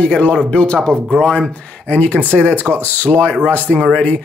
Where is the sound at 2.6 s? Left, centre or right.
Left.